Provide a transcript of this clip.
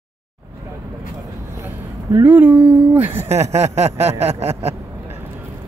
Loulou.